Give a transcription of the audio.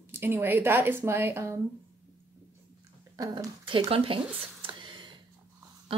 Anyway, that is my take on paints.